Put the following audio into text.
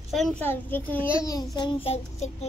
French fries, chicken, french fries, chicken.